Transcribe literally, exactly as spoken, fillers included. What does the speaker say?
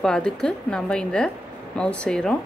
இப்போ அதுக்கு நம்ம இந்த மவுஸ் செய்கிறோம்.